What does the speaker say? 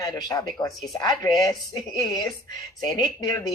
siya because his address is Senate Building.